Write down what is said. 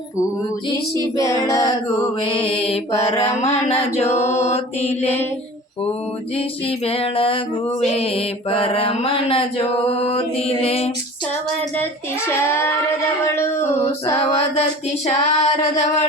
ಪೂಜಿಸಿ ಬೆಳಗುವೆ ಪರಮನ ಜ್ಯೋತಿಲೆ. ಪೂಜಿಸಿ ಬೆಳಗುವೆ ಪರಮನ ಜ್ಯೋತಿಲೆ. ಸವದತ್ತಿ ಶಾರದವಳು. ಸವದತ್ತಿ ಶಾರದವಳು.